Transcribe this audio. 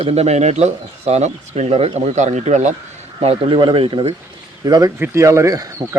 ഇതിന്റെ മെയിനായിട്ടുള്ള സാധനം സ്പ്രിംഗ്ലർ, നമുക്ക് കറങ്ങിയിട്ട് വെള്ളം മഴത്തുള്ളി പോലെ പെയ്യിക്കുന്നത്. ഇതത് ഫിറ്റ് ചെയ്യാനുള്ളൊരു.